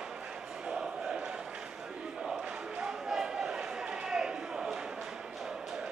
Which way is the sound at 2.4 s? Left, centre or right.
Centre.